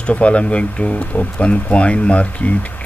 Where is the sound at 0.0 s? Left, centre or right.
Left.